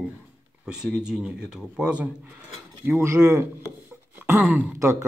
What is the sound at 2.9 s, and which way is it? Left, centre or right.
Speech, right.